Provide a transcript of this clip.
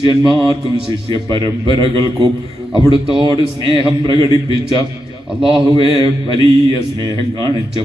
ശിഷ്യന്മാർക്കും ശിഷ്യ പരമ്പരകൾക്കും അവിടുത്തോട് സ്നേഹം പ്രകടിപ്പിച്ച അള്ളാഹുവേ വലിയ സ്നേഹം കാണിച്ച.